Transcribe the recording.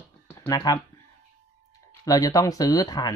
นะครับ เราจะต้องซื้อถ่าน